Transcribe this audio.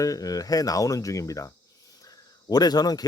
해 나오는 중입니다. 올해 저는